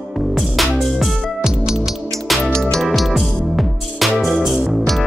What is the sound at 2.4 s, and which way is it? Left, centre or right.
Music, centre.